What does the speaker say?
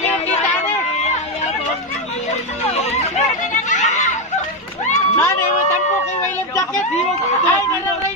Kita ni. Nanay, may tampo kay Wayland Jacket. Ay, narang.